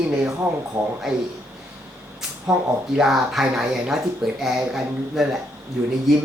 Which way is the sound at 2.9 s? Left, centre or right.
Centre.